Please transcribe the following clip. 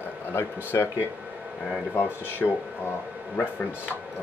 an open circuit, and if I was to short our reference